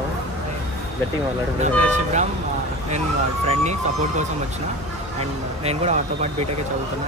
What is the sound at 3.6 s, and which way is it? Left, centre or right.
Speech, right.